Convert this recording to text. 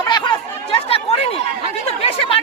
আমরা এখনো চেষ্টা করিনি, কিন্তু বেশি।